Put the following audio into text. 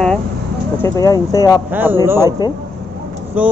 रक्षित भैया, इनसे आप अपने बाइक पे।